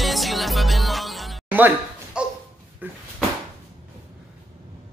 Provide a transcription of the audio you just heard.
Money. Oh.